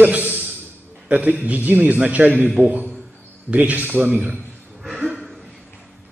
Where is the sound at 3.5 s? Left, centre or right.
Right.